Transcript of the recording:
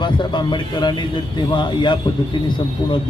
बाबासाहेब आंबेडकरांनी जर तेव्हा या पद्धतीने संपूर्ण.